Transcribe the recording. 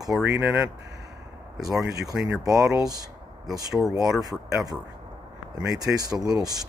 Chlorine in it. As long as you clean your bottles, they'll store water forever. They may taste a little